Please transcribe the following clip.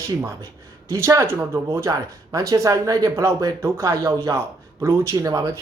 ရှိမှာပဲ။ဒီချက်ကကျွန်တော်သဘောကျတယ်။ Manchester United ဘလောက်ပဲဒုက္ခရောက်ရောက်ဘလို့ချင်းနေမှာပဲ။